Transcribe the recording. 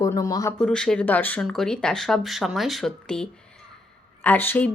কোনো মহাপুরুষের দর্শন করি, তা সব সময় সত্যি। আর সেই।